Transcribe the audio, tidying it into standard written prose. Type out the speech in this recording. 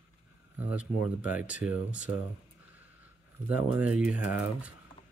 There's more in the bag too. So that one there you have.